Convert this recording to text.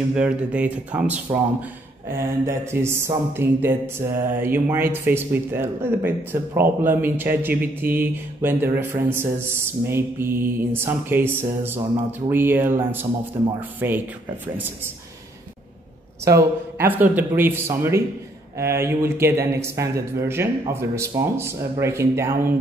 Where the data comes from, and that is something that you might face with a little bit of problem in ChatGPT when the references may be in some cases are not real and some of them are fake references. So after the brief summary, you will get an expanded version of the response, breaking down